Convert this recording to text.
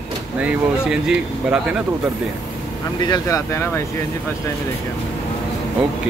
नहीं, वो CNG भराते हैं ना तो उतरते हैं। हम डीजल चलाते हैं ना भाई, CNG first time ही देखे हमने। ओके।